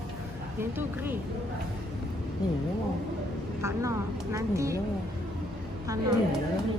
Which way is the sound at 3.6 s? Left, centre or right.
Centre.